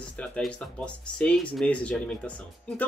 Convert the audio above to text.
Estratégias após 6 meses de alimentação. Então,